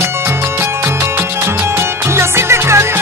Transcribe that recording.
Y así te canto.